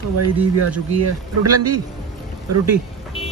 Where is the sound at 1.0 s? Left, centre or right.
Right.